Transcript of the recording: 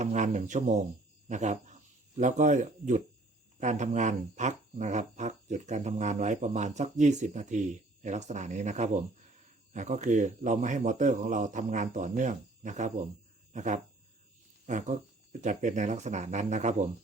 ำงาน 1 ชั่วโมงนะครับ แล้วก็หยุดการทำงานพักนะครับ พักหยุดการทำงานไว้ประมาณสัก 20 นาทีในลักษณะนี้นะครับผม ก็คือเราไม่ให้มอเตอร์ของเราทำงานต่อเนื่องนะครับผมนะครับ ก็จะเป็นในลักษณะนั้นนะครับผม